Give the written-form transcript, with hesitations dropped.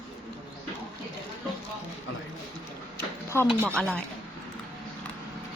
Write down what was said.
อร่อย พ่อมึงบอกอร่อย